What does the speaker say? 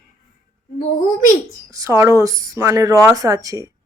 বহুবীজ। সরস মানে রস আছে।